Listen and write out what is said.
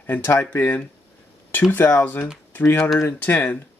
and type in 2310.